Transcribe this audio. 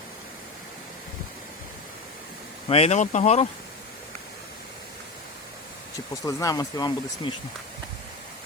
Ми йдемо на гору? Чи послизнемося і вам буде смішно?